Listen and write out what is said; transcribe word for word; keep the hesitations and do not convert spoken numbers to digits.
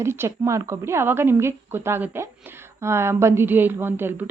Check ಮಾಡ್ಕೊಬಿಡಿ, ಆವಾಗ ನಿಮಗೆ ಗೊತ್ತಾಗುತ್ತೆ ಬಂದಿದೆಯೋ ಇಲ್ವೋ ಅಂತ ಹೇಳ್ಬಿಟ್ಟು.